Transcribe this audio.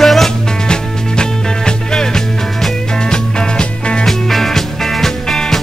Yeah.